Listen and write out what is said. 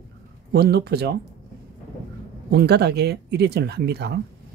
원로프죠. 원가닥에 1회전을 합니다.